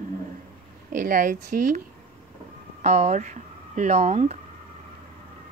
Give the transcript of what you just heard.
इलायची और लौंग।